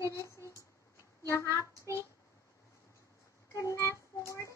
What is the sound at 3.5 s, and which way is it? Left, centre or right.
Child singing, left.